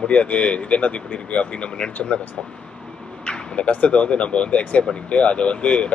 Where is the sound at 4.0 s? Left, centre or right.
Left.